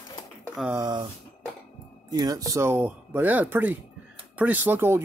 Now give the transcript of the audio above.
unit. So, but yeah, pretty slick old